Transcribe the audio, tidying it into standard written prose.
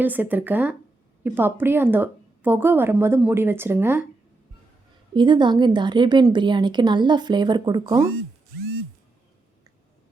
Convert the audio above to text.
சேர்த்துருக்கேன். இப்போ அப்படியே அந்த புகை வரும்போது மூடி வச்சுருங்க. இது தாங்க இந்த அரேபியன் பிரியாணிக்கு நல்லா ஃப்ளேவர் கொடுக்கும்.